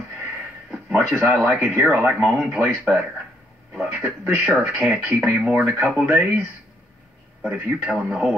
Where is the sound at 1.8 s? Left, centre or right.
Centre.